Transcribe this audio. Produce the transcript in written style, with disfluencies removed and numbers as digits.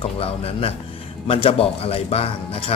ของเรานั้นนะมันจะบอกอะไรบ้างนะครับ